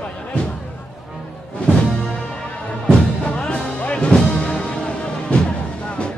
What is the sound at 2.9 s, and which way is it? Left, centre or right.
Music, left.